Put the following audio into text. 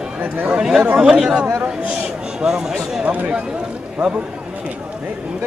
बाबू।